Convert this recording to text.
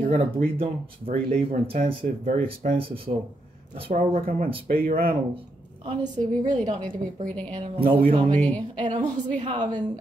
You're going to breed them. It's very labor intensive, very expensive. So that's what I would recommend. Spay your animals. Honestly, we really don't need to be breeding animals. No, we don't need animals we have, and